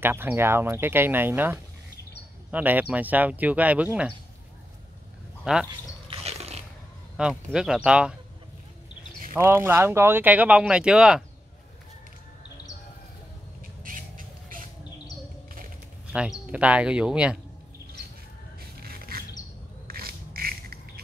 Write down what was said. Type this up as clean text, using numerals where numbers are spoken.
Cặp hàng rào mà cái cây này nó đẹp mà sao chưa có ai bứng nè. Đó. Không, rất là to. Ông lại ông coi cái cây có bông này chưa? Đây, cái tay của Vũ nha.